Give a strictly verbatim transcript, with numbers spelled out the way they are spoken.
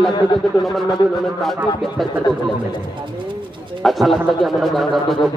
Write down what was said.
लगता है कि टूर्नामेंट में भी उन्होंने काफी बेहतर खेल को खेले। अच्छा लगता है कि हमारे गांव के जो।